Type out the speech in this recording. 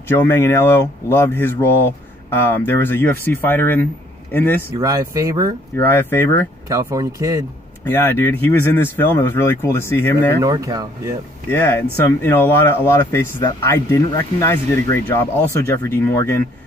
Joe Manganiello, loved his role. There was a UFC fighter in this. Urijah Faber. Urijah Faber. California kid. Yeah, dude, he was in this film. It was really cool to see him there. NorCal, yep. Yeah, and some, you know, a lot of faces that I didn't recognize. He did a great job. Also, Jeffrey Dean Morgan.